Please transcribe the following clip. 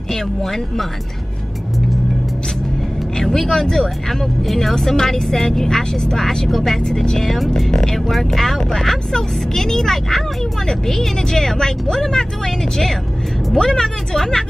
In 1 month. And we gonna do it. You know, somebody said I should go back to the gym and work out, but I'm so skinny, like I don't even want to be in the gym. Like, what am I doing in the gym? What am I gonna do? I'm not